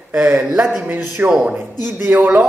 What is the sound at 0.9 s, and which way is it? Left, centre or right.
Speech, right.